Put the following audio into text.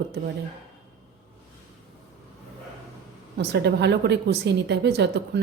করতে পারেন। মশলাটা ভালো করে কষিয়ে নিতে হবে যতক্ষণ।